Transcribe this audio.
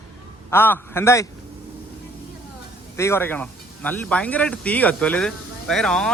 ആ എന്തായി? തീ കുറയ്ക്കണോ? നല്ല ഭയങ്കരമായിട്ട് തീ കത്തും അല്ലേ ഇത്? ഭയങ്കര.